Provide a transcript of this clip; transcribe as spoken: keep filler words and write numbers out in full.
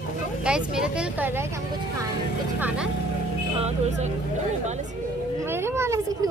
Guys मेरा दिल कर रहा है कि हम कुछ खाएं, कुछ खाना है? हाँ थोड़ा सा। मेरे बाल ऐसे। मेरे बाल ऐसे क्यों?